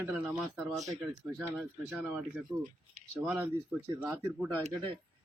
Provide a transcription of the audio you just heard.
గంటల నమాజ్ తర్వాత ఇక్కడ శ్మశాన వాటికకు శవాలను తీసుకొచ్చి రాత్రిపూట, ఎందుకంటే